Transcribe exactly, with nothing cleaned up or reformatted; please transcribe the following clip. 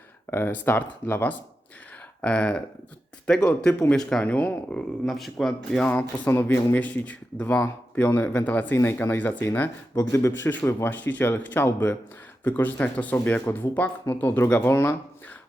e, start dla Was. E, W tego typu mieszkaniu na przykład ja postanowiłem umieścić dwa piony wentylacyjne i kanalizacyjne, bo gdyby przyszły właściciel chciałby wykorzystać to sobie jako dwupak, no to droga wolna.